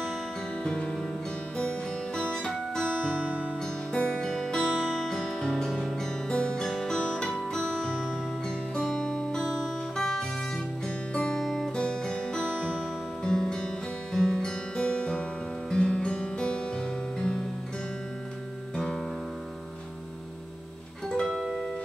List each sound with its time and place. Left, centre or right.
0.7 s music: centre
2.9 s music: right
3.9 s music: centre
4.6 s music: centre
4.9 s music: centre
9.6 s guitar: centre
11.3 s music: centre
11.7 s music: centre
12.4 s music: right
13.2 s music: centre
21.1 s music: centre